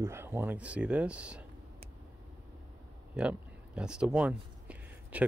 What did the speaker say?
Want to see this? Yep, that's the one. Check.